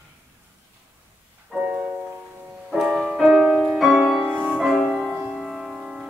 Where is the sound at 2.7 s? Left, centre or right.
Centre.